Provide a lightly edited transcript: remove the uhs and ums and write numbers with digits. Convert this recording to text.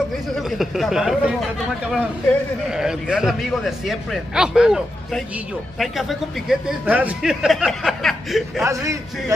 Que dice es el que camarógrafo. Mi gran amigo de siempre, mi hermano, Guillo. Trae café con piquete este. Ah, sí. Ah, sí.